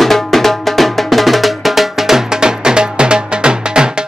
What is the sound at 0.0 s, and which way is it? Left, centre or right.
Music, centre.